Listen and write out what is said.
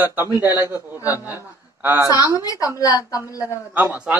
Tamil dialogue தான் சொல்றாங்க. சாங்குமே தமிழ்ல தான் வருது. ஆமா.